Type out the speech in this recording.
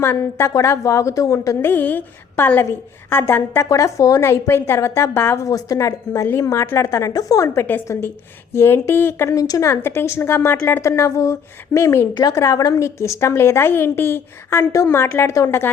అంతా కూడా వాగుతూ ఉంటుంది పల్లవి. అదంతా కూడా ఫోన్ అయిపోయిన తర్వాత బావ వస్తున్నాడు, మళ్ళీ మాట్లాడతానంటూ ఫోన్ పెట్టేస్తుంది. ఏంటి ఇక్కడ నుంచి నువ్వు అంత టెన్షన్గా మాట్లాడుతున్నావు, మేము ఇంట్లోకి రావడం నీకు ఇష్టం లేదా ఏంటి అంటూ మాట్లాడుతూ ఉండగా.